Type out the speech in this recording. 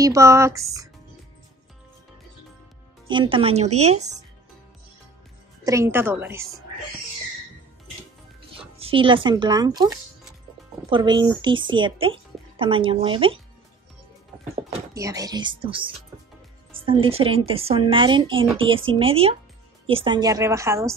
Box en tamaño 10, $30. Filas en blanco por 27, tamaño 9. Y a ver estos. Están diferentes. Son Madden en 10 y medio y están ya rebajados.